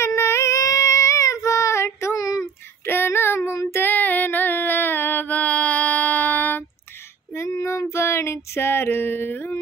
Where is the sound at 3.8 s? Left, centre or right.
Left.